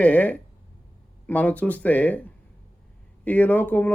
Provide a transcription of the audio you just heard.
మనం చూస్తే ఈ లోకంలో.